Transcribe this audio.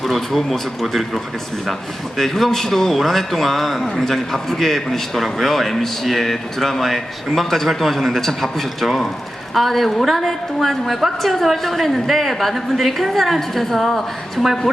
좋은 모습 보여드리도록 하겠습니다. 네, 효성 씨도 올 한 해 동안 굉장히 바쁘게 보내시더라고요. MC에 또 드라마에 음반까지 활동하셨는데 참 바쁘셨죠? 아, 네. 올 한 해 동안 정말 꽉 채워서 활동을 했는데 많은 분들이 큰 사랑 주셔서 정말.